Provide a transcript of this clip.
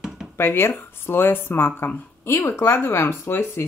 поверх слоя с маком. И выкладываем слой с